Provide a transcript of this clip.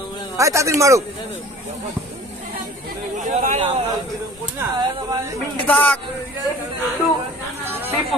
আয় তাদের মারো। থাক।